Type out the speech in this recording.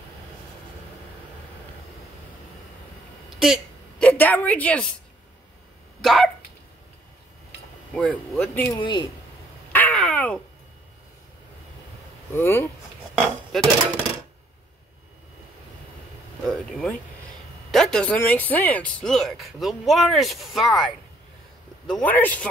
Did that just God? Wait, what do you mean? Ow! Huh? That doesn't... Do I? That doesn't make sense. Look, the water's fine. The water's fine.